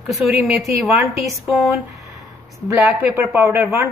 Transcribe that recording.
Kasuri methi 1 teaspoon, black pepper powder 1